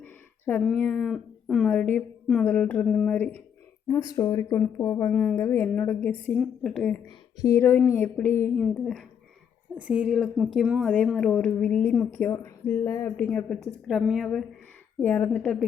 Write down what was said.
ரம்யா மறுபடியும் முதல்ல இருந்த மாதிரி தான் ஸ்டோரி கொண்டு போவாங்கங்கிறது என்னோடய கெஸ்ஸிங். பட்டு ஹீரோயின் எப்படி இந்த சீரியலுக்கு முக்கியமோ அதே மாதிரி ஒரு வில்லி முக்கியம். இல்லை அப்படிங்கிற பட்சத்துக்கு ரம்யாவை இறந்துட்டு அப்படி.